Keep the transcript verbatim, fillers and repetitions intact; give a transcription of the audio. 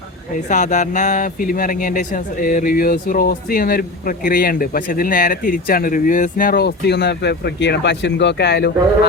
ഈ സാധാരണ ഫിലിം ഇറങ്ങിയതിന്റെ ശേഷം റിവ്യൂവേഴ്സ് റോസ്റ്റ് ചെയ്യുന്ന ഒരു പ്രക്രിയയുണ്ട്. പക്ഷെ ഇതിൽ നേരെ തിരിച്ചാണ്, റിവ്യൂവേഴ്സിനെ റോസ്റ്റ് ചെയ്യുന്ന പ്ര- പ്രക്രിയയാണ്. ഇപ്പൊ അശ്വിൻ ഗോക്ക് ആയാലും.